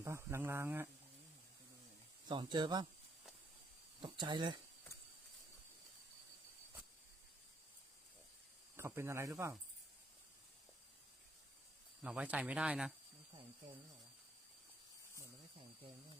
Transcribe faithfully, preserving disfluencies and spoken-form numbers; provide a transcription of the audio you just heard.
เปล่าลางๆอะ สอนเจอเปล่า ตกใจเลย เขาเป็นอะไรหรือเปล่า เราไว้ใจไม่ได้นะ มันใส่กางเกงด้วยเหรอวะ เหมือนมันไม่ใส่กางเกงด้วย